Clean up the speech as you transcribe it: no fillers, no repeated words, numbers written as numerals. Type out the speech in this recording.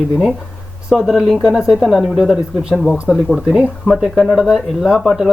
ಇದ್ದೀನಿ. ಸೊ ಅದರ ಲಿಂಕನ್ನು ಸಹಿತ ನಾನು ವಿಡಿಯೋದ ಡಿಸ್ಕ್ರಿಪ್ಷನ್ ಬಾಕ್ಸ್ನಲ್ಲಿ ಕೊಡ್ತೀನಿ. ಮತ್ತು ಕನ್ನಡದ ಎಲ್ಲ ಪಾಠಗಳ.